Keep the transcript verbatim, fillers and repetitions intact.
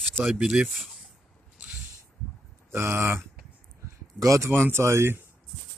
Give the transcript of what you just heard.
I believe uh, God wants I.